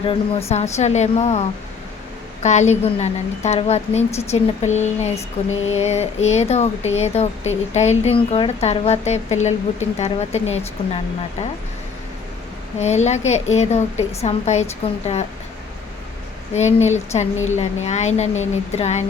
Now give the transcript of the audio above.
2-3 సంవత్సరాలేమో ఖాళీగా ఉన్నానండి. తర్వాత నుంచి చిన్న పిల్లల్ని వేసుకుని ఏదో ఒకటి ఏదో ఒకటి టైలరింగ్ కూడా తర్వాతే పిల్లలు పుట్టిన తర్వాతే నేర్చుకున్నాను అనమాట. ఇలాగే ఏదో ఒకటి సంపాదించుకుంటా, వేడి నీళ్ళకి చన్నీళ్ళు అని ఆయన నేను ఇద్దరు ఆయన.